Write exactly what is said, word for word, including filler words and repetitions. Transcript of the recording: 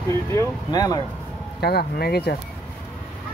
ନାଇଁ ନା। କାକା, ମ୍ୟାଗି ଚାଟ୍।